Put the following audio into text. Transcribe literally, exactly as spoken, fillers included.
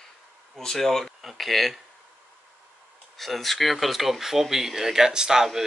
We'll see how it. Okay. So the screen recorder's gone. Before we uh, get started with